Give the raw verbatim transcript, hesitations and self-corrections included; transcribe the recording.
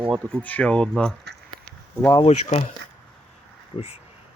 От, а тут ще одна лавочка. Ось.